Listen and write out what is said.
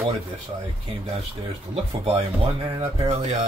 Ordered this, I came downstairs to look for Volume 1, and apparently I